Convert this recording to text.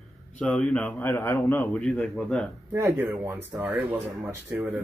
So, you know, I don't know. What do you think about that? Yeah, I give it 1 star. It wasn't much to it at